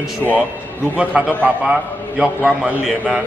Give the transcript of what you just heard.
说，如果他的爸爸要关门帘呢？